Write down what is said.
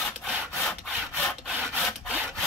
(no speech)